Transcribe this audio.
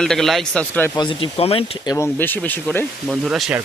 চ্যানেলটাকে like, subscribe, positive comment এবং বেশি বেশি করে বন্ধুরা শেয়ার।